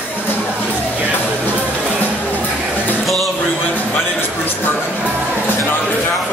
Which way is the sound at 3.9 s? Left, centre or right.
Left.